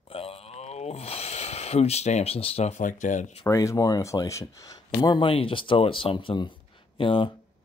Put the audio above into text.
Food stamps and stuff like that. Raise more inflation. The more money you just throw at something, you know.